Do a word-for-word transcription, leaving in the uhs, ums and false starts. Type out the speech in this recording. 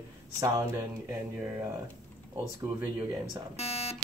sound and, and your uh, old school video game sound.